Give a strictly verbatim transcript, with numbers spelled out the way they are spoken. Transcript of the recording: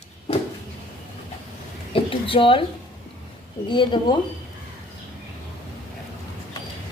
একটু জল দিয়ে দেবো।